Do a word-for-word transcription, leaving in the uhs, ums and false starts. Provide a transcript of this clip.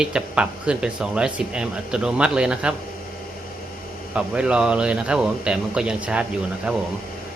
จะปรับขึ้นเป็น สองร้อยสิบ แอมป์อัตโนมัติเลยนะครับ ปรับไว้รอเลยนะครับผม แต่มันก็ยังชาร์จอยู่นะครับผม